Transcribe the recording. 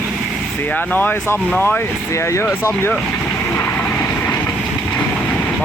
เสียน้อยซ่อมน้อย เสียเยอะซ่อมเยอะ